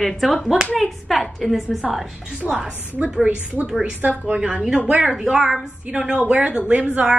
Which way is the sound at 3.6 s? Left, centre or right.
Right.